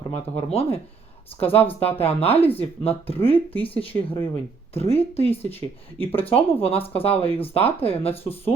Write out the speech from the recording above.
Приймати гормони, сказав здати аналізів на 3 тисячі гривень. 3 тисячі! І при цьому вона сказала їх здати на цю суму.